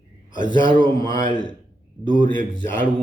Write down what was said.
હજારો માઇલ દૂર એક ઝાડવું.